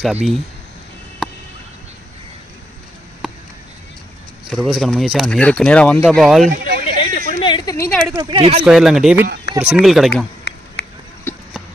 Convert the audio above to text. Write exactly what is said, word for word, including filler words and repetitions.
அபி so ரிவர்ஸுக்கான முயற்சியாக நேருக்கு நேராக வந்த பால் டீப் ஸ்கொயரில் அங்கே டேவிட் ஒரு சிங்கிள் கிடைக்கும்.